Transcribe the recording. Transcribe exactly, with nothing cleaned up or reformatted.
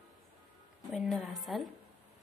وعندنا العسل.